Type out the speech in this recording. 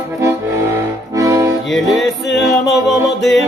Єлісін Володимир.